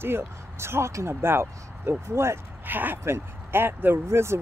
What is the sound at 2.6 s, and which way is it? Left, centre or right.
Speech, right.